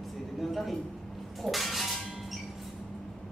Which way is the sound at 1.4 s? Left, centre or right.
Centre.